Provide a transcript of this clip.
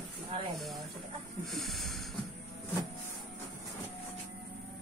Are.